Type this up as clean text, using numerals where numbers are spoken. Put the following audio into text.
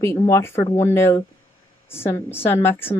Beating Watford 1-0. Saint-Maximin.